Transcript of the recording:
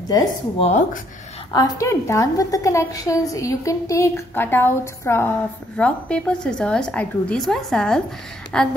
This works. After you're done with the connections, you can take cutouts from rock, paper, scissors. I drew these myself, and